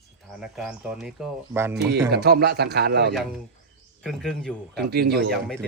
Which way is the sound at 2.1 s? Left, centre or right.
Right.